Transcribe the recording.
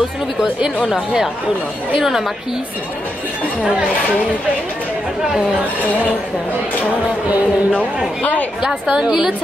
Så nu er vi gået ind under her, ind under markisen. No. Ja, jeg har stadig en lille.